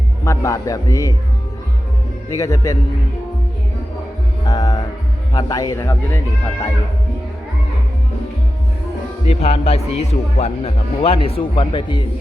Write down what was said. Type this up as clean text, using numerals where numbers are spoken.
มัดบาตรแบบนี้ นี่ก็จะเป็น ผ้าไตรนะครับ อยู่ในนี่ผ้าไตร นี่พานบายศรีสู่ขวัญนะครับ เมื่อวานนี่สู่ขวัญไปที่